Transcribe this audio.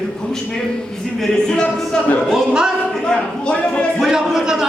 Konuşmaya izin verebilirsiniz. Olmaz. Bu yapılmadan.